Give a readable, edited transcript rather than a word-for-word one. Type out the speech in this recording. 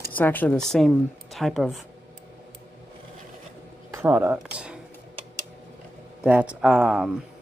It's actually the same type of product that